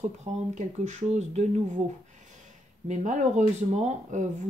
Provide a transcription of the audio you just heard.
Entreprendre quelque chose de nouveau. Mais malheureusement, vous